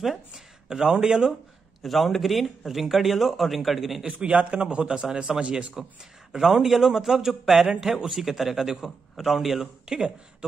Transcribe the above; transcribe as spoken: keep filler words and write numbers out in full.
Round yellow, round green, wrinkled yellow और wrinkled green. इसको याद करना बहुत आसान है, समझिए इसको। राउंड येलो मतलब जो पेरेंट है उसी के तरह का, देखो राउंड येलो, ठीक है। तो।